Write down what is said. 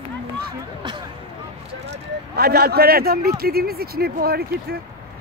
Hadi Alperen. Arkadan beklediğimiz için hep o hareketi.